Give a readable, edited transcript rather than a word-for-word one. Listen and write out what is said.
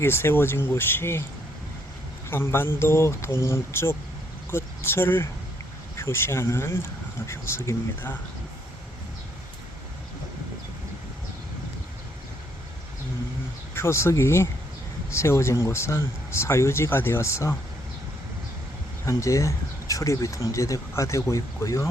세워진 곳이 한반도 동쪽 끝을 표시하는 표석입니다. 표석이 세워진 곳은 사유지가 되어서 현재 출입이 통제가 되고 있고요.